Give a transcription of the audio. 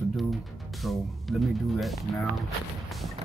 To do, so let me do that now.